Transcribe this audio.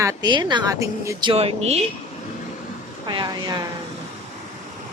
Natin ang ating new journey. Kaya ayan.